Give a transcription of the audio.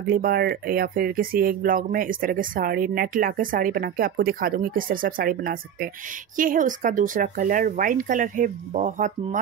अगली बार या फिर किसी एक ब्लॉग में इस तरह के साड़ी नेट ला के साड़ी बना के आपको दिखा दूंगी किस तरह से आप साड़ी बना सकते हैं। ये है उसका दूसरा colour, wine colour है, बहुत।